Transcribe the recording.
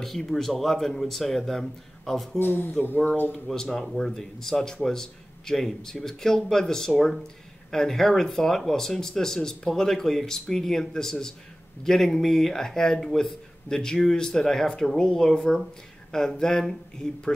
Hebrews 11 would say of them, of whom the world was not worthy. And such was James. He was killed by the sword, and Herod thought, well, since this is politically expedient, this is getting me ahead with the Jews that I have to rule over. And then he